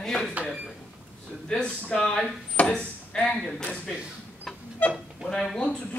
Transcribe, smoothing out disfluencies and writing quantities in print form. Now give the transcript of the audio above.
Here is the airplane. So this guy, this angle is big. When I want to do